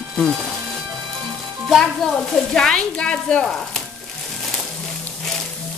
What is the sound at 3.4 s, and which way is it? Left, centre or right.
Speech, centre.